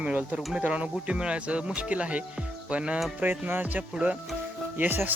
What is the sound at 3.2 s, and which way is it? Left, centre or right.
Speech, right.